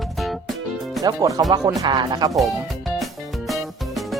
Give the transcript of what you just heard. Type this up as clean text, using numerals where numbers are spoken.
แล้วกดคำว่าค้นหานะครับผม